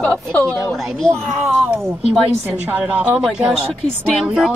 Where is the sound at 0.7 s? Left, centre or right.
Centre.